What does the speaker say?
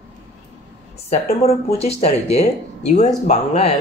সেপ্টেম্বরের 25 তারিখে ইউএস বাংলা।